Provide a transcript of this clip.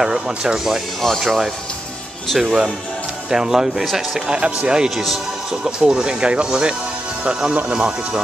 1 terabyte hard drive to download, but it's actually absolutely ages. Sort of got bored with it and gave up with it, but I'm not in the market to buy.